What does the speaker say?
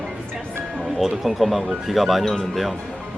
어두컴컴하고 비가 많이 오는데요.